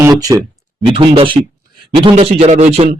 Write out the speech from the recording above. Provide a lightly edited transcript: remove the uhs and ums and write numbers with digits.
হচ্ছে মিথুন রাশি। মিথুন রাশি যারা রয়েছেন।